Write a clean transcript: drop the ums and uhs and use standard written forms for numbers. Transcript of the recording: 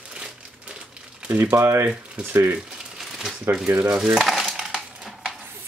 And you buy, let's see if I can get it out here.